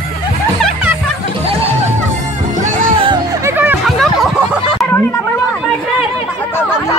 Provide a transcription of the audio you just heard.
Ikaw yung anggapo.